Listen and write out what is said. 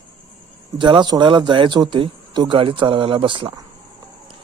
ज्याला सोडायला जायचं होते तो गाडी चालवायला बसला.